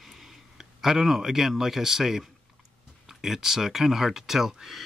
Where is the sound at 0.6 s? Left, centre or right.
Centre.